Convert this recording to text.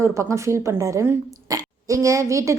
ஒரு பக்கம் ஃபீல் பண்ணுறாரு. எங்கள் வீட்டுக்கு.